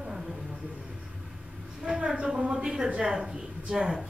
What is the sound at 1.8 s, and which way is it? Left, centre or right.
A woman's voice, right.